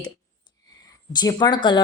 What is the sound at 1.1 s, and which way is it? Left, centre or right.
Speech, centre.